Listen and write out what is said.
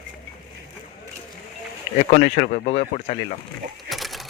1900 रुपये. बघूया पुढचा लिलाव.